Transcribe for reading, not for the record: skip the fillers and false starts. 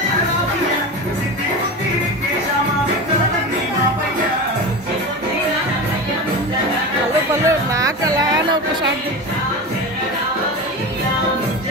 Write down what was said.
పళ్ళు పళ్ళు నాకు అలానే ఒక షాట్.